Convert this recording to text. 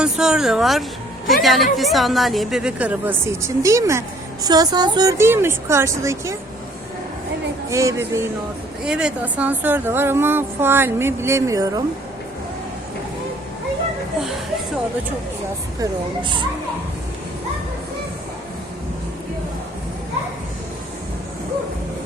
Asansör de var. Tekerlekli sandalye, bebek arabası için değil mi? Şu asansör değil mi şu karşıdaki? Evet. Bebeğin orada. Evet, asansör de var ama faal mi bilemiyorum. Ah, şu ada çok güzel, süper olmuş.